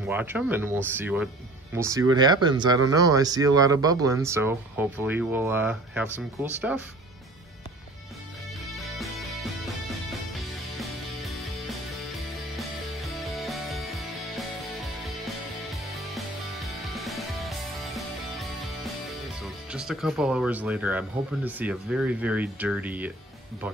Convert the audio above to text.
Watch them and we'll see what happens. I don't know. I see a lot of bubbling, so hopefully we'll have some cool stuff. So it's just a couple hours later. I'm hoping to see a very, very dirty bucket.